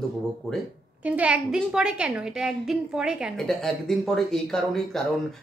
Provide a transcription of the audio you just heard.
উপভোগ করে। কিন্তু একদিন পরে কেন? এটা একদিন পরে কেন? এটা একদিন পরে এই কারণেই, কারণ